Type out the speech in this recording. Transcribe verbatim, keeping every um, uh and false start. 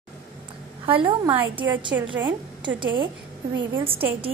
Hello my dear children, today we will study.